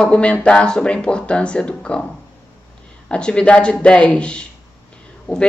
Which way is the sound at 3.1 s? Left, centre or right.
Centre.